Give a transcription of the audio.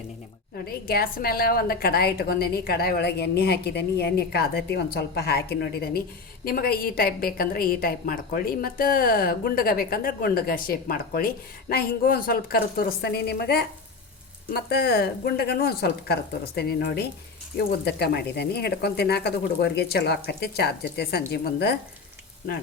ನಿಮಗೆ. ನೋಡಿ, ಗ್ಯಾಸ್ ಮೇಲೆ ಒಂದು ಕಡಾಯಿ ಇಟ್ಕೊಂಡೇನಿ. ಕಡಾಯಿ ಒಳಗೆ ಎಣ್ಣೆ ಹಾಕಿದ್ದೇನೆ. ಎಣ್ಣೆ ಕಾದತಿ, ಒಂದು ಸ್ವಲ್ಪ ಹಾಕಿ ನೋಡಿದ್ದೇನೆ. ನಿಮಗೆ ಈ ಟೈಪ್ ಬೇಕಂದ್ರೆ ಈ ಟೈಪ್ ಮಾಡ್ಕೊಳ್ಳಿ, ಮತ್ತು ಗುಂಡಗ ಬೇಕಂದ್ರೆ ಗುಂಡಗ ಶೇಪ್ ಮಾಡ್ಕೊಳ್ಳಿ. ನಾ ಹಿಂಗೂ ಒಂದು ಸ್ವಲ್ಪ ಕರ್ದು ತೋರಿಸ್ತೇನೆ ನಿಮಗೆ, ಮತ್ತು ಗುಂಡಗನೂ ಒಂದು ಸ್ವಲ್ಪ ಕರ್ದು ತೋರಿಸ್ತೇನೆ ನೋಡಿ. ಇವು ಉದ್ದಕ್ಕೆ ಮಾಡಿದ್ದೇನೆ. ಹಿಡ್ಕೊಂಡು ತಿನ್ನಾಕದು ಹುಡುಗರಿಗೆ ಚಲೋ ಆಕತಿ ಚಾದ ಜೊತೆ ಸಂಜೆ ಮುಂದೆ. ನೋಡಿ.